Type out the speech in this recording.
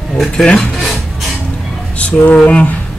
Okay, so.